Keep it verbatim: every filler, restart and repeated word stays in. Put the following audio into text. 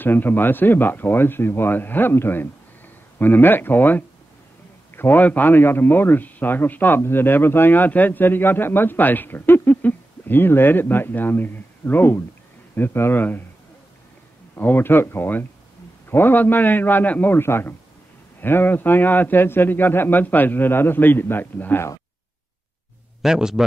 Send somebody to see about Coy, see what happened to him. When they met Coy, Coy finally got the motorcycle stopped and said, everything I said, said he got that much faster. He led it back down the road. This fella overtook Coy. Coy, what's the matter, ain't riding that motorcycle? Everything I said, said he got that much faster. Said, I just lead it back to the house. That was Buck.